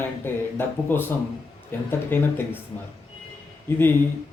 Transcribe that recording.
అంటే డబ్బు కోసం ఎంతటికైనా తెగిస్తున్నారు. ఇది.